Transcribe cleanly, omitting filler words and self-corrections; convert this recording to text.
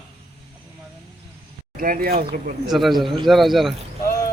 ఇట్లాంటివి అవసరం పడుతుంది. జర జర జర జర.